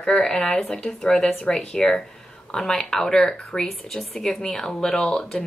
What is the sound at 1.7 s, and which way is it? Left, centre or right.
Speech, centre.